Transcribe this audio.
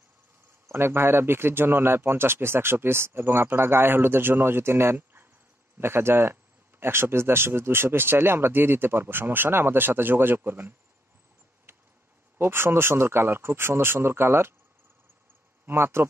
অনেক ভাইরা বিক্রির জন্য নেয় 50 পিস 100 পিস, এবং আপনারা গায়ে হলুদের জন্য যদি নেন, দেখা যায় 100 piece 150 piece 200 piece চাইলে আমরা দিয়ে দিতে পারবো, সমস্যা নেই, আমাদের সাথে যোগাযোগ করবেন। খুব সুন্দর সুন্দর কালার, খুব সুন্দর সুন্দর কালার, মাত্র।